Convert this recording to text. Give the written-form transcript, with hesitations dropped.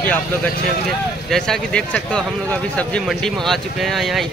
कि आप लोग अच्छे होंगे। जैसा कि देख सकते हो हम लोग अभी सब्जी मंडी में आ चुके हैं। यहाँ।